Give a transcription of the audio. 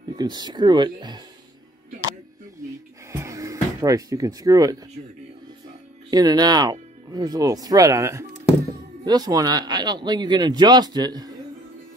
You can screw it. Christ, you can screw it in and out. There's a little thread on it. This one, I don't think you can adjust it.